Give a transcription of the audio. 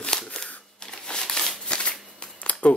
Oh.